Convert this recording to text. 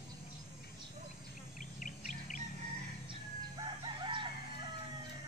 (no speech)